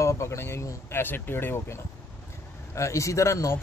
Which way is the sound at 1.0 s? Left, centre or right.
Left.